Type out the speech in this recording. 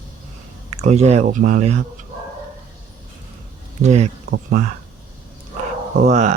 ก็แยกออกมาเลยครับ แยกออกมา เพราะว่า